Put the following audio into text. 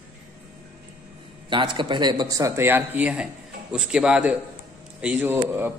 कांच का पहले बक्सा तैयार किए हैं। उसके बाद ये जो